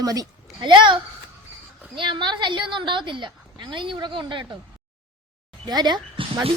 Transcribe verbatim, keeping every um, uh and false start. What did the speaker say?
മതി. ഹലോ, ഇനി അമ്മാറെ ശല്യമൊന്നും ഉണ്ടാവത്തില്ല. ഞങ്ങൾ ഇനി ഇവിടെ ഉണ്ട് കേട്ടോ. ഡാ, ഡാ, മതി.